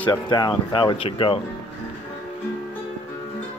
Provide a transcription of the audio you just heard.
Down of how it should go.